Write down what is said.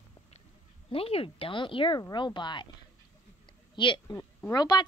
No, you don't. You're a robot. Robots.